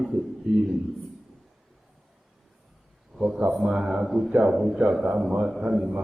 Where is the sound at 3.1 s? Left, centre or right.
Centre.